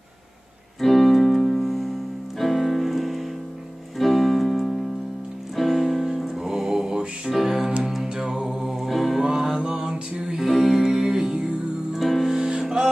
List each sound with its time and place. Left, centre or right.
0.7 s keyboard: centre
2.3 s music: centre
4.0 s keyboard: centre
5.6 s music: centre
6.3 s music: centre
8.1 s music: right
8.6 s music: centre
8.9 s music: centre
9.2 s mantra: right
10.3 s music: centre
10.9 s music: right
12.0 s music: centre